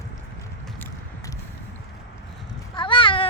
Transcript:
Baba.